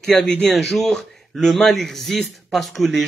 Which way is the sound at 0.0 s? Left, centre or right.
Centre.